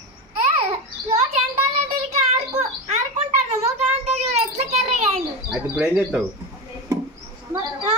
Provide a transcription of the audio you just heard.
రోజు ఎండలో తిరిగి ఆడుకుంటాను. ముఖం అంతా చూడు ఎట్లా కర్రగా అయింది. అయితే ఇప్పుడు ఏం చేస్తావు?